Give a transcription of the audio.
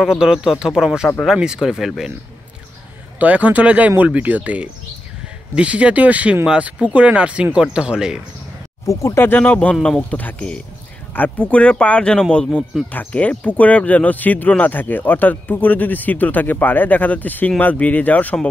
ধরনের তথ্য পরামর্শ আপনারা মিস করে ফেলবেন। তো এখন চলে যাই মূল ভিডিওতে। দেশি জাতীয় শিং মাছ পুকুরে নার্সিং করতে হলে পুকুরটা যেন বন্যামুক্ত থাকে, আর পুকুরের পাড় যেন মজবুত থাকে, পুকুরের যেন ছিদ্র না থাকে। অর্থাৎ পুকুরে যদি ছিদ্র থাকে পারে, দেখা যাচ্ছে শিং মাছ বেরিয়ে যাওয়ার সম্ভাবনা।